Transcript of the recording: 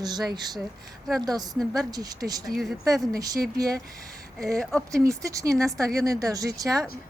Lżejszy, radosny, bardziej szczęśliwy, pewny siebie, optymistycznie nastawiony do życia.